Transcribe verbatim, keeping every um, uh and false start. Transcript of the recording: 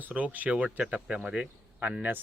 रोग शेवटच्या टप्प्यामध्ये आणण्यास.